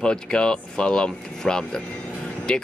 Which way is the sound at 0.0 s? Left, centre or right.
Centre.